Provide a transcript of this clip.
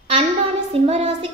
அன்பான சிம்மராசி.